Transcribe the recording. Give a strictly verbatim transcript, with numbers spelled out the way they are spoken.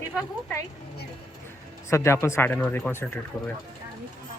बघू ताई. सध्या आपण साड्यांवरती कॉन्सन्ट्रेट करूया.